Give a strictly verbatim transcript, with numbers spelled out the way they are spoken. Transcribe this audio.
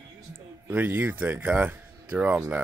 What do you think, huh? They're all nuts.